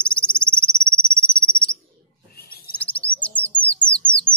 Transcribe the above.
(no speech)